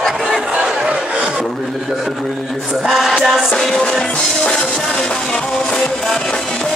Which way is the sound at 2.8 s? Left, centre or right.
Centre.